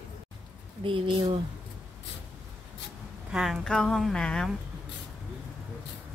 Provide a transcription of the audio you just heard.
รีวิว ทางเข้าห้องน้ำ